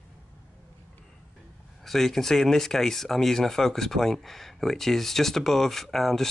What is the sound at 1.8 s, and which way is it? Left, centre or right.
Speech, centre.